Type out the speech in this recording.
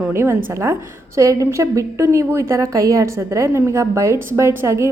ನೋಡಿ ಒಂದು ಸಲ. ಸೊ 2 ನಿಮಿಷ ಬಿಟ್ಟು ನೀವು ಈ ಥರ ಕೈ ಆಡಿಸಿದ್ರೆ ನಿಮಗೆ ಆ ಬೈಟ್ಸ್ ಬೈಟ್ಸ್ ಆಗಿ.